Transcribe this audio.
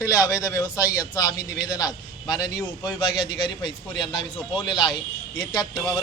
अवैध व्यवसाय याचा आम्ही निवेदनात माननीय उपविभागीय अधिकारी फैजपूर यांना आम्ही सोपवलेलं आहे. येत्या.